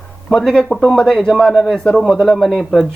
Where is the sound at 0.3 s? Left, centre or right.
Centre.